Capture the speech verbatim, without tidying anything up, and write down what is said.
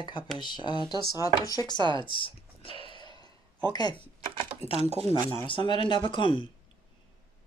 Habe ich äh, das Rad des Schicksals. Okay, dann gucken wir mal, was haben wir denn da bekommen?